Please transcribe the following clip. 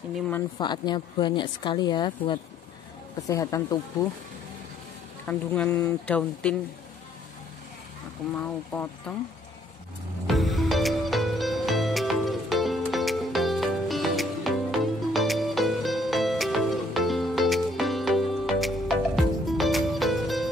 Ini manfaatnya banyak sekali ya buat kesehatan tubuh. Kandungan daun tin. Aku mau potong.